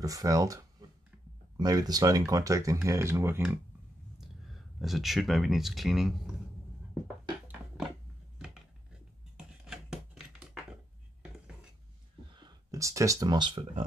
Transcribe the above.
Have failed. Maybe the sliding contact in here isn't working as it should. Maybe it needs cleaning. Let's test the MOSFET out.